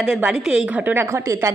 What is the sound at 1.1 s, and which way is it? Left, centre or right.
Speech, right.